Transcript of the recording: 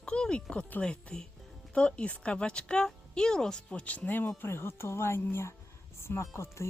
Котлети, то із кабачка і розпочнемо приготування смакоти.